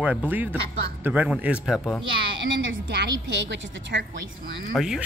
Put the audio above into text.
I believe the red one is Peppa. Yeah, and then there's Daddy Pig, which is the turquoise one. Are you